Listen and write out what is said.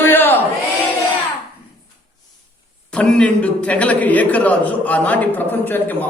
12 తెగలకి ఏకరాజు ఆనాటి ప్రపంచానికి.